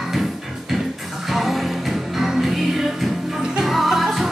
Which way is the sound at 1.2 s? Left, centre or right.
Centre.